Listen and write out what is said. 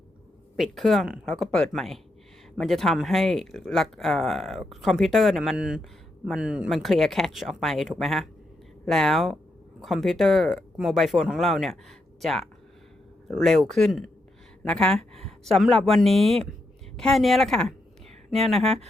ปิดเครื่องแล้วก็เปิดใหม่ มันจะทำให้หลักคอมพิวเตอร์เนี่ยมัน clear cache ออกไปถูกไหมฮะ แล้วคอมพิวเตอร์ mobile phone ของเราเนี่ยจะ เร็วขึ้น นะคะสำหรับวันนี้แค่นี้ละค่ะ เนี่ยนะคะ